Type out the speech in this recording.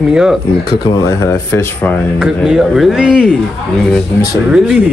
Me up. Let me cook him up like that fish frying. Cook me up, really? Let me show you. Really?